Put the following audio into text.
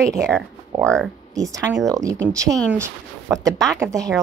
Hair, or these tiny little, you can change what the back of the hair